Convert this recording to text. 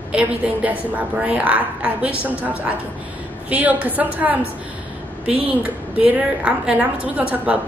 Everything that's in my brain. I wish sometimes I can feel, because sometimes being bitter, we're gonna talk about